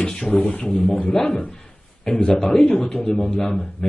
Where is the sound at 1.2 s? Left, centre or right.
Left.